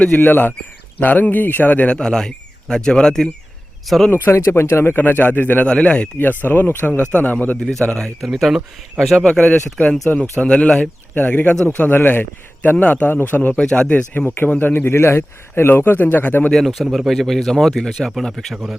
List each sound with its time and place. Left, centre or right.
0.2 s speech: left
2.0 s speech: centre
4.1 s speech: left; by 6.1 s centre
6.1 s speech: left
7.6 s speech: centre
8.2 s speech: centre
9.1 s speech: centre; by 13.5 s left
13.6 s speech: centre; by 14.9 s left
14.9 s speech: left
16.5 s speech: centre